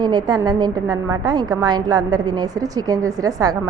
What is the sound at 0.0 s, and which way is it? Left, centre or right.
A woman's voice, centre.